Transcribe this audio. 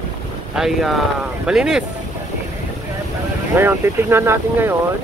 ay malinis. Ngayon, titignan natin ngayon.